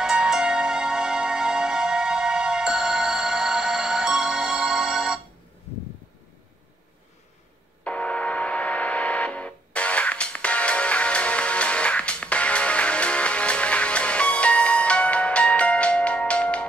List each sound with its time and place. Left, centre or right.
0.0 s music: centre
7.8 s gong: left